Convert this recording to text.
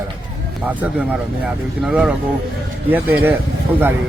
ဘာဆက်သွယ်မှတော့မရသေးဘူး။ကျွန်တော်တို့ကတော့ကိုရက်တဲ့ဥစ္စာတွေ။